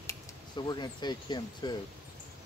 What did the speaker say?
So we're going to take him too.